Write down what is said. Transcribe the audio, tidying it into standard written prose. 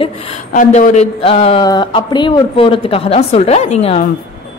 அந்த ஒரு அப்படியே ஒரு போகிறதுக்காக தான் சொல்கிறேன். நீங்கள்.